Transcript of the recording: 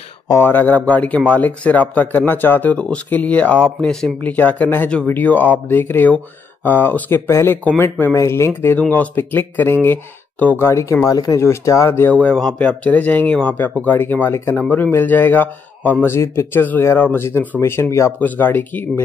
और अगर आप गाड़ी के मालिक से राब्ता करना चाहते हो तो उसके लिए आपने सिंपली क्या करना है, जो वीडियो आप देख रहे हो उसके पहले कमेंट में मैं लिंक दे दूंगा, उस पर क्लिक करेंगे तो गाड़ी के मालिक ने जो इश्तिहार दिया हुआ है वहाँ पे आप चले जाएंगे। वहाँ पे आपको गाड़ी के मालिक का नंबर भी मिल जाएगा और मज़ीद पिक्चर्स वगैरह और मज़ीद इन्फॉर्मेशन भी आपको इस गाड़ी की मिल।